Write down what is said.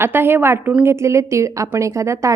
आता हे वाटून घेतलेले तीळ आपण एखाद्या